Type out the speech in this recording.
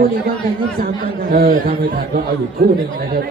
คู่นี้ก่อนค่ะ23ก่อนค่ะ เออถ้าไม่ทันก็เอาอีกคู่หนึ่งนะครับ